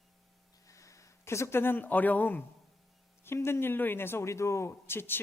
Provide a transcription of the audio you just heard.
계속되는 어려움, 힘든 일로 인해서 우리도 지치고